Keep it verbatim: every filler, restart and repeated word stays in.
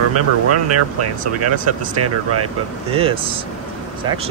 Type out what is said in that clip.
Remember, we're on an airplane, so we gotta set the standard right, but this is actually